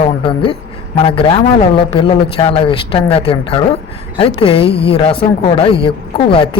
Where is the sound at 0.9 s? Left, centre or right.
Left.